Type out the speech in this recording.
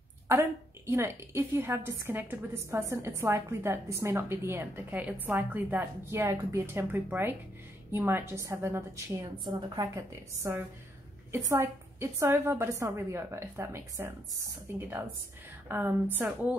I don't, you know, if you have disconnected with this person, it's likely that this may not be the end, okay? It's likely that, yeah, it could be a temporary break. You might just have another chance, another crack at this. So it's like, it's over, but it's not really over, if that makes sense. I think it does. So all